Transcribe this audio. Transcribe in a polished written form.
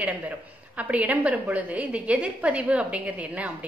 இடம்பெறும். அப்படி இடம்பெறும் பொழுது இந்த எதிர்ப்பதிவு அப்படிங்கிறது என்ன?